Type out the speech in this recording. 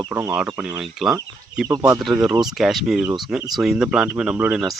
அப்புறம் ஆர்டர் பண்ணி வாங்கிக்கலாம். இப்போ பார்த்துட்டு இருக்க ரோஸ் காஷ்மீரி ரோஸுங்க. ஸோ இந்த பிளான்ட்டுமே நம்மளுடைய.